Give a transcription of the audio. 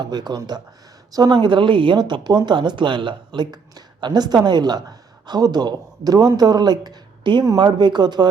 ಆಗಬೇಕು ಅಂತ. ಸೊ ನಂಗೆ ಇದರಲ್ಲಿ ಏನು ತಪ್ಪು ಅಂತ ಅನ್ನಿಸ್ಲಾ ಇಲ್ಲ, ಲೈಕ್ ಅನ್ನಿಸ್ತಾನೇ ಇಲ್ಲ. ಹೌದು, ಧ್ರುವಂತ್ ಅವರು ಲೈಕ್ ಟೀಮ್ ಮಾಡಬೇಕು ಅಥವಾ.